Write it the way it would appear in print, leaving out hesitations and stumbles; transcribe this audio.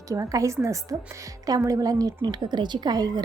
किंवा काहीच नसतं, त्यामुळे मला नीटनेटकं करायची काही गरज.